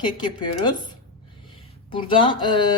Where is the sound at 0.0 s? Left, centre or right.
Centre.